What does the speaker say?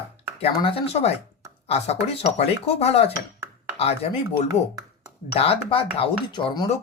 কেমন আছেন সবাই? আশা করি সকলেই খুব ভালো আছেন। আজ আমি বলবো দাঁত বা দাউদ চর্মরোগ।